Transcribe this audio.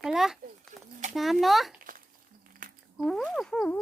ไปละ งามเนาะ โอ้โห